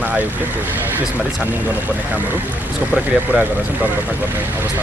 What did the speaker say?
आयोगले त्यसमा छानबिन गर्नुपर्ने कामहरू उसको प्रक्रिया पुरा गरेर चाहिँ दल दफा गर्ने अवस्था।